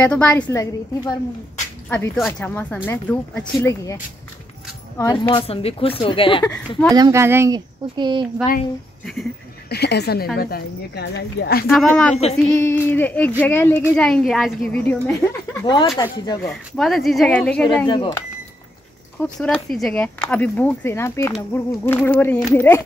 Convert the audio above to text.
तो बारिश लग रही थी पर अभी तो अच्छा मौसम है, धूप अच्छी लगी है और मौसम भी खुश हो गया। आज हम कहाँ जाएंगे? Okay bye. ऐसा नहीं बताएंगे कहाँ जाएंगे। अब हम आपको सीधे एक जगह लेके जाएंगे आज की वीडियो में। बहुत अच्छी जगह, बहुत अच्छी जगह लेके जाएंगे, खूबसूरत सी जगह। अभी भूख से ना पेट में गुड़ गुड़ गुड़ गुड़ हो रही है मेरे।